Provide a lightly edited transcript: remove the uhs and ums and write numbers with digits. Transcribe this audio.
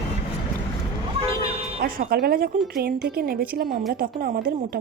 আর সকালবেলা যখন ট্রেন থেকে নেমেছিলাম আমরা, তখন আমাদের মোটামুটি।